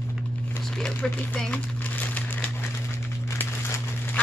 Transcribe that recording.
Should be a rippy thing.